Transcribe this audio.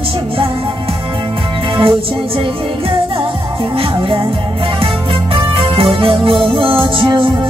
心吧，我在这个的挺好的，过年我就。